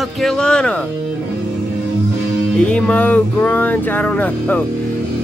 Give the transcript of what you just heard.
Carolina. Emo, grunge, I don't know.